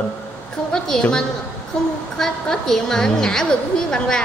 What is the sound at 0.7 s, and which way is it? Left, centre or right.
Speech, centre.